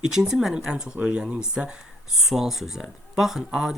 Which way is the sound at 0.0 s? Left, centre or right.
Centre.